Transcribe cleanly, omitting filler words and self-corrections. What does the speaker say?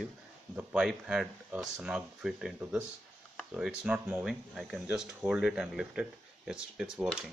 The pipe had a snug fit into this, so it's not moving. I can just hold it and lift it. It's working.